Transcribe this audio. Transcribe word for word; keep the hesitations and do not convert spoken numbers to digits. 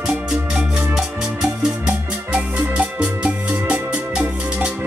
(no speech)